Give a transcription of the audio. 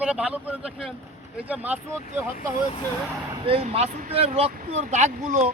আপনারা ভালো করে দেখেন, এই যে মাসুদ যে হত্যা হয়েছে, এই মাসুদের রক্তের দাগগুলো।